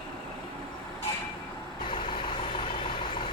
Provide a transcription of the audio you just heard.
(no speech)